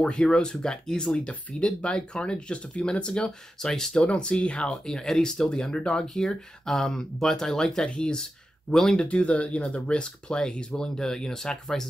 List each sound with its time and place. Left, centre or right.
0.0 s speech: left
4.1 s speech: left
4.8 s speech: centre
8.9 s speech: left